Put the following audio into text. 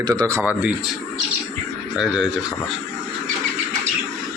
তো তোর খাবার দিচ্ছি, এই যে খাবার।